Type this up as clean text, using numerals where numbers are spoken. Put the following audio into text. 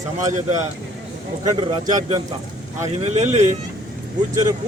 ಸಮಾಜದ ಮುಖಂಡರು ರಾಜ್ಯಾದ್ಯಂತ. ಆ ಹಿನ್ನೆಲೆಯಲ್ಲಿ ಪೂಜ್ಯರು.